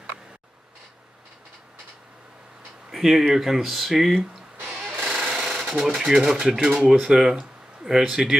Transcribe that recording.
Here you can see what you have to do with the LCD.